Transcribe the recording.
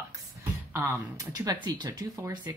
$2 each, so 2, 4, 6,